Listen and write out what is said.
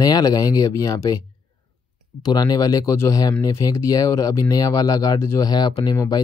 नया लगाएंगे अभी यहाँ पे। पुराने वाले को जो है हमने फेंक दिया है और अभी नया वाला गार्ड जो है अपने मोबाइल।